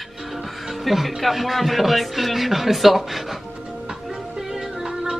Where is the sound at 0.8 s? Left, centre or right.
Centre.